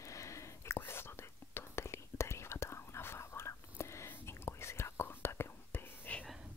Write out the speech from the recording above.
E questo detto deriva da una favola in cui si racconta che un pesce.